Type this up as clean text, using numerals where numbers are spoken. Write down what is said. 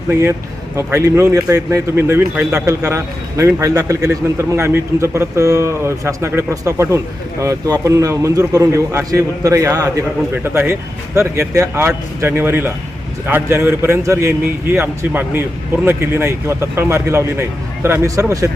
नाही आहेत, फायली मिळून येता येत नाही. तुम्ही नवीन फाईल दाखल करा. नवीन फाईल दाखल केल्याच्या नंतर मग आम्ही तुमचं परत शासनाकडे प्रस्ताव पाठवून तो आपण मंजूर करून घेऊ, असे उत्तरं या अधिकाऱ्याकडून भेटत आहे. तर येत्या 8 जानेवारीला, 8 जानेवारीपर्यंत जर यांनी ही आमची मागणी पूर्ण केली नाही किंवा तत्काळ मार्गी लावली नाही, तर आम्ही सर्व शेतकरी.